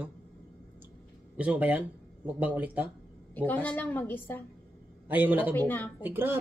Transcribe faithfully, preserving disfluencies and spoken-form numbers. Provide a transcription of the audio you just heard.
Gusto mo ba yan? Mukbang ulit ta? Bukas? Ikaw na lang mag-isa. Ayaw mo na to bukas. Okay na ako. Ay, grabe.